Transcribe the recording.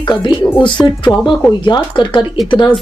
कभी उस ट्रॉमा को याद कर कर इतना।